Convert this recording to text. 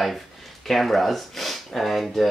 cameras, and